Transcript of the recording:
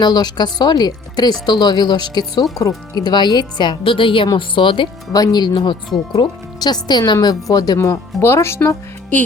Ложка солі, 3 столові ложки цукру і 2 яйця. Додаємо соди, ванільного цукру, частинами вводимо борошно і